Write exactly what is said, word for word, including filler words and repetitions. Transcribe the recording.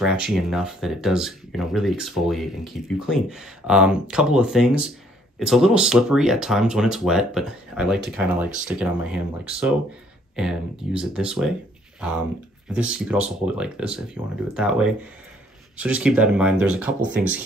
Scratchy enough that it does, you know, really exfoliate and keep you clean. Um, couple of things. It's a little slippery at times when it's wet, but I like to kind of like stick it on my hand like so and use it this way. Um, this, you could also hold it like this if you want to do it that way. So just keep that in mind. There's a couple things